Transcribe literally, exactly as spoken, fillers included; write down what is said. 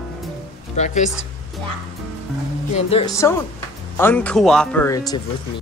Breakfast? Yeah. Man, they're so uncooperative with me.